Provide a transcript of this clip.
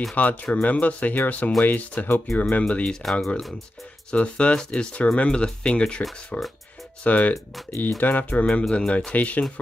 Hard to remember, so here are some ways to help you remember these algorithms. So the first is to remember the finger tricks for it. So you don't have to remember the notation.